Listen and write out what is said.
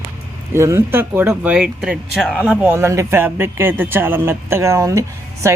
ఇదంతా కూడా white thread, చాలా బాగుందండి. ఫ్యాబ్రిక్ అయితే చాలా మెత్తగా ఉంది.